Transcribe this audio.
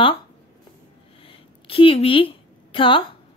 Kiwi K.